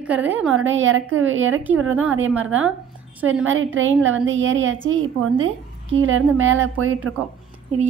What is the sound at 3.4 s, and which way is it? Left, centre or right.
A woman's voice, right.